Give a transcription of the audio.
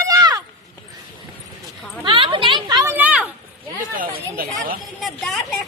మాకు న్యాయం కావాలా? దారి.